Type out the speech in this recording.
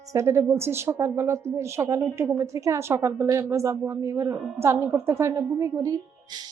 ছেলেরে বলছি সকালবেলা তুমি সকালে উঠে ঘুমে থেকে আর সকালবেলায় আমরা যাবো, আমি এবার জার্নি করতে পারি না, বমি করি।